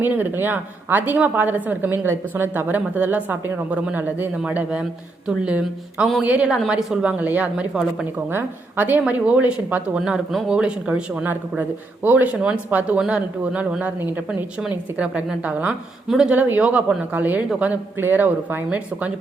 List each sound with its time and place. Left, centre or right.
0.0 s a woman's voice: right; by 7.2 s centre
7.2 s speech: centre
8.3 s a woman's voice: right
10.0 s a woman's voice: centre
14.9 s speech: centre
16.3 s a woman's voice: right